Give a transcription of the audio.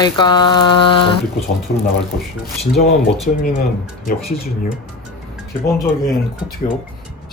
입고 전투를 나갈 것이요. 진정한 멋쟁이는 역시진이요. 기본적인 코트요.